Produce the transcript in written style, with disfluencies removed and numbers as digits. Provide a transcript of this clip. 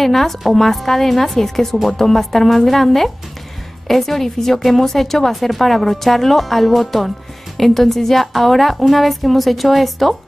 O más cadenas si es que su botón va a estar más grande. Ese orificio que hemos hecho va a ser para abrocharlo al botón. Entonces ya ahora, una vez que hemos hecho esto,